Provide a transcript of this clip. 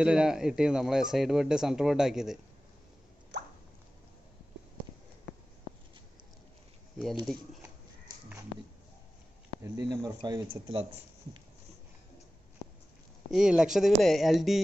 ഇട്ടിരുന്നു നമ്മളെ side bed centre bed ആക്കിയത്. LD. LD number 5 Chethalath. ഈ ലക്ഷദ്വീപിലെ LD.